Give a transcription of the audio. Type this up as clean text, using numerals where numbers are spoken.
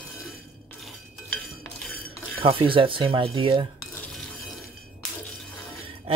Coffee's that same idea.